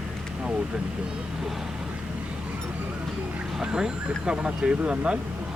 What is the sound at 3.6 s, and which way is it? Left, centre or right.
Speech, centre.